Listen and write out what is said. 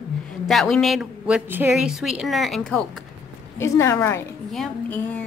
That we made with cherry sweetener and Coke. Isn't that right? Yep, and.